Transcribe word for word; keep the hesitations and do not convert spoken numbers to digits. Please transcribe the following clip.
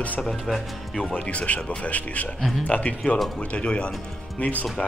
Összevetve jóval díszesebb a festése. Uh-huh. Tehát így kialakult egy olyan népszokás,